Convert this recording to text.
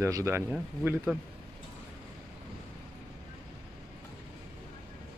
Ожидания вылета.